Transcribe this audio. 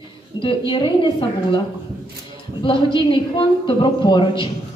До Ірини Савула. Благодійний фонд «Добро поруч».